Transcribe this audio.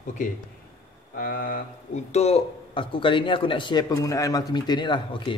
Okey. Untuk aku kali ni aku nak share penggunaan multimeter ni lah. Okey.